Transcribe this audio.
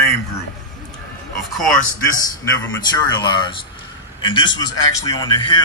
Group. Of course, this never materialized, and this was actually on the